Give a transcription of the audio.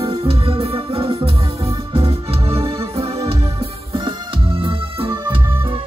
Se escuchan los aplausos para los posados.